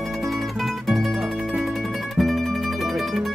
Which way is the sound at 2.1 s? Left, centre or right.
Centre.